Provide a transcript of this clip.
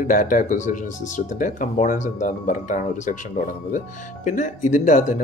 Data acquisition സിസ്റ്റത്തിന്റെ components എന്താണെന്ന് പറഞ്ഞിട്ടാണ് ഒരു സെക്ഷൻ തുടങ്ങുന്നത്. പിന്നെ ഇതിന്റെ അകത്ത് തന്നെ.